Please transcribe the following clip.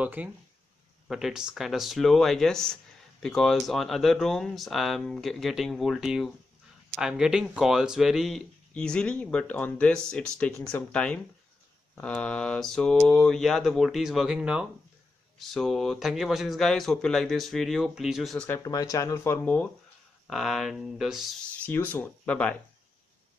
Working, but it's kind of slow, I guess, because on other ROMs I'm getting VoLTE, I'm getting calls very easily, but on this it's taking some time. So yeah, the VoLTE is working now. So thank you for watching this, guys. Hope you like this video. Please do subscribe to my channel for more, and see you soon. Bye bye.